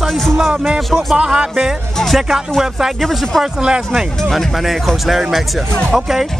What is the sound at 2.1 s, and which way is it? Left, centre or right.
Speech, centre.